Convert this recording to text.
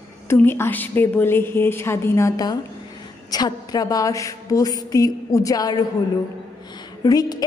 তুমি আসবে বলে হে স্বাধীনতা, ছাত্রাবাস বস্তি উজাড় হলো। ঋক।